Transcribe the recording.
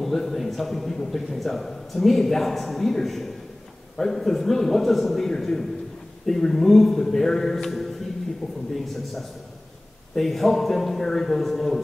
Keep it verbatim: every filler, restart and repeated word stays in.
Lift things, helping people pick things up. To me, that's leadership, right? Because really, what does a leader do? They remove the barriers that keep people from being successful. They help them carry those loads.